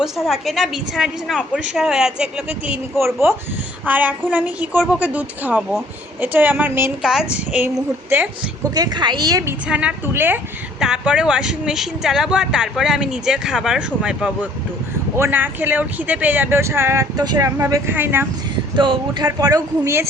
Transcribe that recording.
অবস্থা থাকে না, বিছানা টিছানা অপরিষ্কার হয়ে আছে, এগুলোকে ক্লিন করব। আর এখন আমি কি করব, ওকে দুধ খাওয়াবো, এটাই আমার মেন কাজ এই মুহূর্তে। ওকে খাইয়ে বিছানা তুলে তারপরে ওয়াশিং মেশিন চালাবো, আর তারপরে আমি নিজে খাবার সময় পাবো একটু। ও না খেলে ওর খিদে পেয়ে যাবে, ও সারা রাত তো সেরকমভাবে খায় না। তো উঠার পরেও ঘুমিয়ে।